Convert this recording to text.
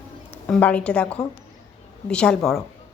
বাড়িটা দেখো বিশাল বড়।